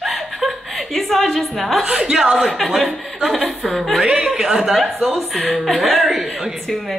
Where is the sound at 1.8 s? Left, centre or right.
Centre.